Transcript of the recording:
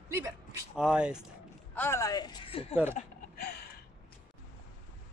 Liber! Aia este. Ala e! Superb.